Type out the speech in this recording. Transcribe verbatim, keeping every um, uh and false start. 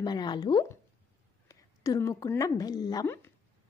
మరాలు, తురుముకున్న బెల్లం.